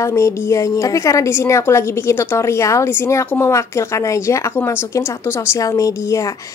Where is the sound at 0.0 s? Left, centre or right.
Left.